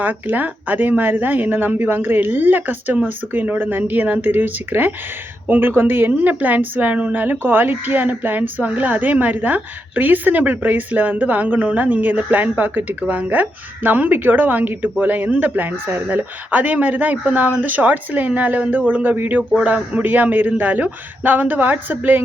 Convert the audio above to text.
பார்க்கலாம். அதே மாதிரி தான் என்னை நம்பி வாங்குகிற எல்லா கஸ்டமர்ஸுக்கும் என்னோடய நன்றியை நான் தெரிவிச்சுக்கிறேன். உங்களுக்கு வந்து என்ன பிளான்ட்ஸ் வேணும்னாலும் குவாலிட்டியான பிளான்ட்ஸ் வாங்கலாம். அதே மாதிரி தான் ரீசனபிள் ப்ரைஸில் வந்து வாங்கணுன்னா நீங்கள் இந்த பிளான் பாக்கெட்டுக்கு வாங்க, நம்பிக்கையோடு வாங்கிட்டு போகலாம் எந்த பிளான்ஸாக இருந்தாலும். அதே மாதிரி தான் இப்போ நான் வந்து ஷார்ட்ஸில் என்னால் வந்து ஒழுங்காக வீடியோ போட முடியாமல் இருந்தாலும் நான் வந்து வாட்ஸ்அப்பில்.